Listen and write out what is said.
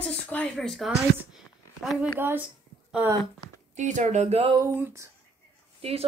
Subscribers, guys. By the way, guys, these are the goats. These